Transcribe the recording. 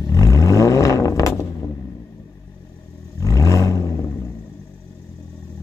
(no speech)